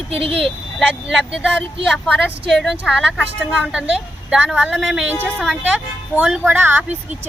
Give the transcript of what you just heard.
తిరిగి లబ్ధిదారులకి FRS చేయడం చాలా కష్టంగా ఉంటుంది. దానివల్ల మేము ఏం చేస్తామంటే ఫోన్లు కూడా ఆఫీస్కి.